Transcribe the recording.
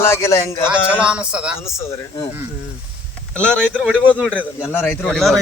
ಆಗಿಲ್ಲ ಹೆಂಗ? ಚಲೋ ಅನಿಸ್ತದ. ಅನಿಸ್ತದ್ರಿ. ಎಲ್ಲಾ ರೈತರು ಹೊಡಿಬೋದು ನೋಡ್ರಿ ಇದನ್ನ. ಎಲ್ಲ ರೈತರು.